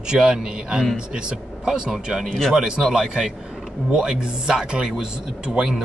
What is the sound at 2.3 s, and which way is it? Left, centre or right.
Speech, centre.